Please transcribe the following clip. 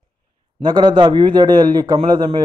ನಗರದ ವಿವಿಧೆಡೆಯಲ್ಲಿ ಕಮಲದ ಮೇಲೆ.